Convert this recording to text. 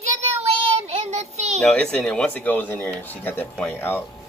Didn't land in the thing. No, it's in there. Once it goes in there, she got that point out.